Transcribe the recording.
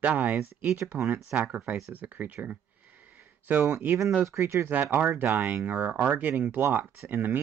dies, each opponent sacrifices a creature. So even those creatures that are dying or are getting blocked in the